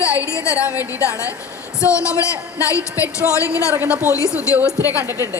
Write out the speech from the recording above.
Idea തരാൻ വേണ്ടിയിട്ടാണ്. So നമ്മൾ നൈറ്റ് പെട്രോളിങ്ങിന് ഇറങ്ങുന്ന പോലീസ് ഉദ്യോഗസ്ഥരെ കണ്ടിട്ടുണ്ട്.